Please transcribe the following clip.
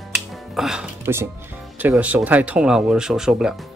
啊，不行，这个手太痛了，我的手受不了。